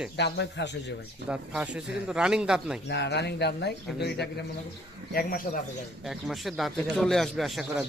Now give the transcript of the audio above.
দাঁত ভাই ফাঁস হয়েছে ভাই। দাঁত ফাঁস হয়েছে কিন্তু রানিং দাঁত নাই। না, রানিং দাঁত নাই, কিন্তু এটা কিনা মনে করো এক মাসে দাঁতে যাবে। এক মাসে দাঁতে চলে আসবে আশা করা।